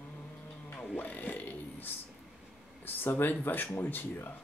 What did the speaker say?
Ouais, ça va être vachement utile.